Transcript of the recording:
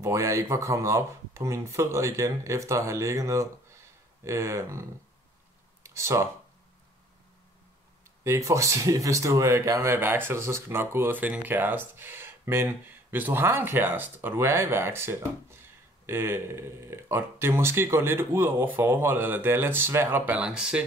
Hvor jeg ikke var kommet op på mine fødder igen, efter at have ligget ned. Så det er ikke for at sige, hvis du gerne vil være iværksætter, så skal du nok gå ud og finde en kæreste. Men hvis du har en kæreste, og du er iværksætter, og det måske går lidt ud over forholdet, eller det er lidt svært at balancere.